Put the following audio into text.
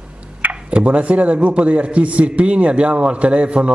E buonasera dal gruppo degli artisti irpini, abbiamo al telefono